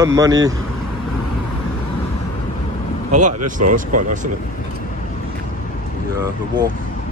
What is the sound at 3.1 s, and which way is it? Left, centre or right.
Speech, right.